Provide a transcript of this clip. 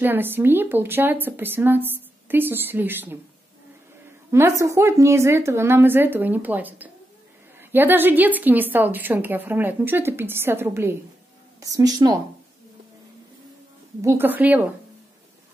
Члена семьи получается по 17 тысяч с лишним. У нас выходит, нам из-за этого и не платят. Я даже детский не стала, девчонки, оформлять. Ну что это 50 рублей? Это смешно. Булка хлеба.